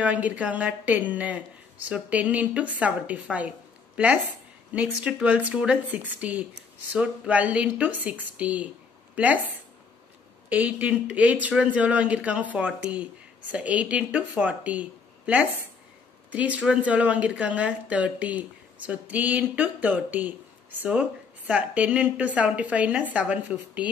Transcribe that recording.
வாங்கியிருக்காங்க? 10. So 10 into 75 plus next 12 student 60. So 12 into 60 plus 8 into 8 students எவ்வளோ வாங்கியிருக்காங்க? 40. So 8 into 40 plus 3 students எவ்வளோ வாங்கியிருக்காங்க? 30. So 3 into 30. So 10 into 75னா 750.